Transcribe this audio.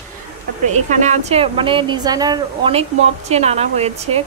তারপরে এখানে আছে মানে ডিজাইনার অনেক মপ চেন আনা হয়েছে।